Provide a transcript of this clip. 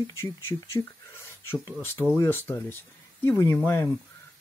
Чик-чик-чик-чик, чтобы стволы остались. И вынимаем.